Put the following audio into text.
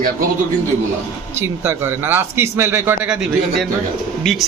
কবুতর কিনতে হইব না। চিন্তা করেন। আর আজকে ইসমাইল ভাই কয় টাকা দিবে? ইন্ডিয়ান 2000 টাকা। বিগ।